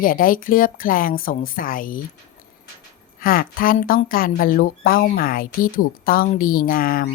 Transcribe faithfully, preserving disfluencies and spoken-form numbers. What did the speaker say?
อย่าได้เคลือบแคลงสงสัย หากท่านต้องการบรรลุเป้าหมายที่ถูกต้องดีงาม